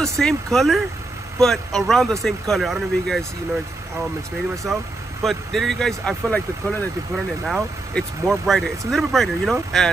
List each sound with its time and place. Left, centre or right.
0.0 s speech: centre
4.7 s speech: centre